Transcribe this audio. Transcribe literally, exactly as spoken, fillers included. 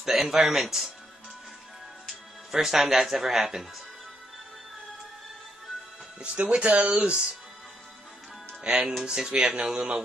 The environment. First time that's ever happened. It's the Widows! And since we have no Luma,